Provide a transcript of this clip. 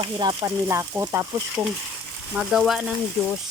Pahirapan nila ako. Tapos kung magawa ng Diyos,